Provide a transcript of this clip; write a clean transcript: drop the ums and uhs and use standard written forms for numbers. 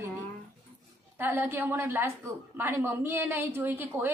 ત્યાં લગી અમને લાશ મારી મમ્મીએ નહીં જોઈ કે કોઈ.